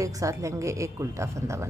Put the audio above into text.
एक साथ लेंगे, एक उल्टा फंदा बना।